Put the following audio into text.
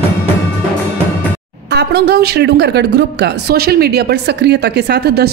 आपणो गांव श्री डूंगरगढ़ ग्रुप का सोशल मीडिया पर सक्रियता के साथ 10